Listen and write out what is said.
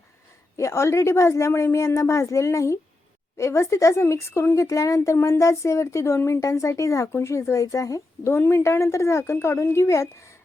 या ऑलरेडी भाजल्यामुळे मी यांना भाजलेलं नाही. व्यवस्थित असं मिक्स करून घेतल्यानंतर मंद आचेवरती 2 मिनिटांसाठी झाकून शिजवायचं आहे. 2 मिनिटांनंतर झाकण काढून घेऊयात.